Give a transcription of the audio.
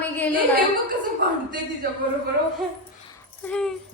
आम्ही गेलो ना. हे बघ कसं भांडते तिच्या बरोबर.